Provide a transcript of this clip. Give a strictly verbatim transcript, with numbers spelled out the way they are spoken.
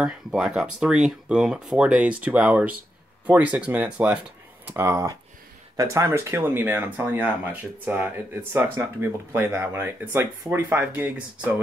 Black Ops three, boom, four days, two hours, forty-six minutes left. Uh, that timer's killing me, man. I'm telling you that much. It's, uh, it, it sucks not to be able to play that when I... It's like forty-five gigs, so